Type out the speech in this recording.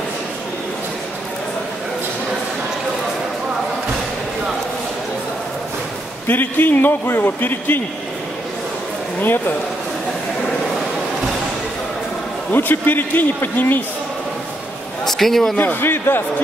Перекинь ногу его, перекинь. Не это. Лучше перекинь и поднимись. Скинь его ногу. Держи, да.